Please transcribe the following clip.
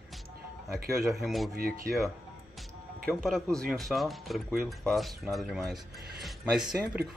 Aqui eu já removi aqui, ó. Aqui é um parafusinho só, tranquilo, fácil, nada demais. Mas sempre que